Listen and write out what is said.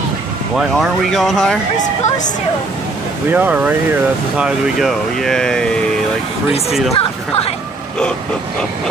Why aren't we going higher? We're supposed to. We are right here. That's as high as we go. Yay. Like 3 feet off the ground.